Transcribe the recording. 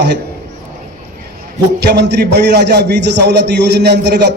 आहेत. मुख्यमंत्री बळीराजा वीज सवलत योजनेअंतर्गत.